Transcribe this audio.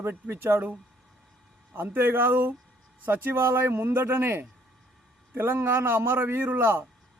పెట్టించాడు. అంతేకాదు, సచివాలయం ముందటనే తెలంగాణ అమరవీరుల